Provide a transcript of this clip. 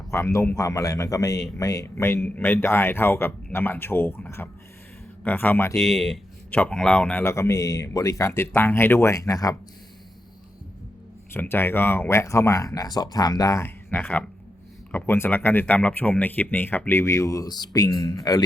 ความนุ่มความอะไรมันก็ไม่ได้เท่ากับน้ำมันโช้คนะครับ ก็เข้ามาที่ช็อปของเรานะแล้วก็มีบริการติดตั้งให้ด้วยนะครับ สนใจก็แวะเข้ามานะสอบถามได้นะครับ ขอบคุณสำหรับการติดตามรับชมในคลิปนี้ครับ รีวิวสปริง